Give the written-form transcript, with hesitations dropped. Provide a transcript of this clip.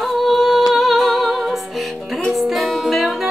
Préstenme una.